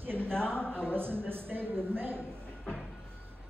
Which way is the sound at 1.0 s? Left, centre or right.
Right.